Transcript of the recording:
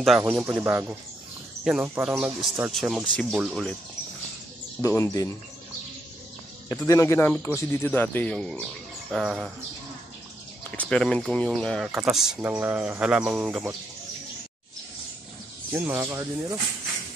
Dahon yung panibago. Yan oh, parang nag-start siya magsibol ulit. Doon din. Ito din ang ginamit ko kasi dito dati, yung experiment kong yung katas ng halamang gamot. Yan mga kahardinero.